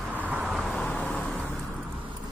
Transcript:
(no speech)